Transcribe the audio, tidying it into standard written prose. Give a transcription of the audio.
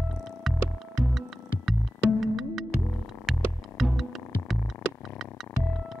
(no speech)